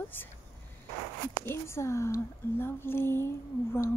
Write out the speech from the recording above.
It is a lovely round.